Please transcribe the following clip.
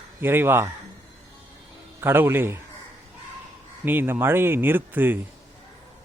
இறைவா, கடவுளே, நீ இந்த மழையை நிறுத்து.